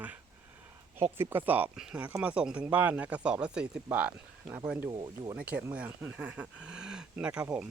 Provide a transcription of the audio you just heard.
60 กระสอบนะเข้ามาส่งถึงบ้านนะกระสอบละ 40 บาทนะเพื่อนอยู่ในเขตเมือง นะครับผม